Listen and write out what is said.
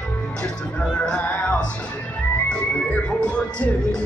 Just another house, the airport too.